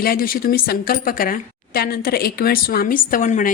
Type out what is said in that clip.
पहिल्या दिवशी तुम्ही संकल्प करा, त्यानंतर एक वेळ स्वामी स्तवन म्हणायचं.